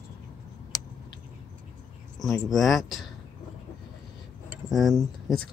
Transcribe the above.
Like that. And it's